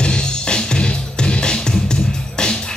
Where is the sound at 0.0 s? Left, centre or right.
Left.